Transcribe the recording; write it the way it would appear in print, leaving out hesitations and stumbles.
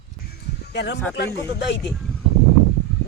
ત્યાં રમકલા તો દઈ દે.